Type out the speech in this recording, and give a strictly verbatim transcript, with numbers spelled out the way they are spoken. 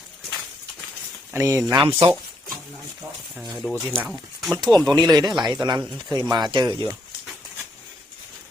อันนี้น้ำโซะ เออดูสิน้ำมันท่วมตรงนี้เลยได้ไหลตอนนั้นเคยมาเจออยู่